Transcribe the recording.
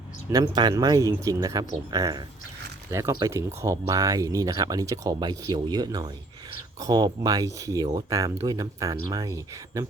น้ำตาลไหม้จริง ๆ นะครับผม แล้วก็ไปถึงขอบใบนี่นะครับ อันนี้จะขอบใบเขียวเยอะหน่อย ขอบใบเขียวตามด้วยน้ำตาลไหม้น้ำ